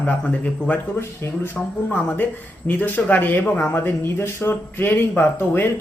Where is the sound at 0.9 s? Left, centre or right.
Left.